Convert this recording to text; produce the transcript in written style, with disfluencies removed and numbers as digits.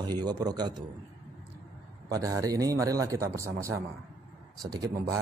Wabarakatuh. Pada hari ini marilah kita bersama-sama sedikit membahas.